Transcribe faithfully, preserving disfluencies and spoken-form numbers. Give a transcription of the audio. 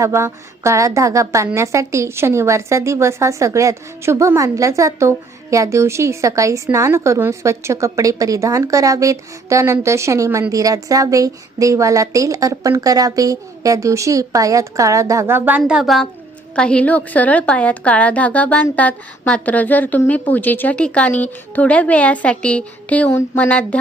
काळा धागा बांधण्यासाठी शनिवारचा दिवस हा सगळ्यात शुभ मानला जातो. या दिवशी सकाळी स्नान करून स्वच्छ कपडे परिधान करावेत. त्यानंतर शनी मंदिरात जावे, देवाला तेल अर्पण करावे. या दिवशी पायात काळा धागा बांधावा. काही लोक सरळ पायात काळा धागा बांधतात, मात्र जर तुम्ही पूजेच्या ठिकाणी थोड्या वेळासाठी ठेवून मनात.